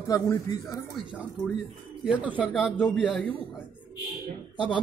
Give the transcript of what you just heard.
17 गुनी फीस, अरे कोई हिसाब थोड़ी है। ये तो सरकार जो भी आएगी वो खाएगी। अब हम।